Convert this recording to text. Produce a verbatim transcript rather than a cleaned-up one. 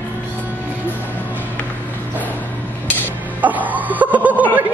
Oh.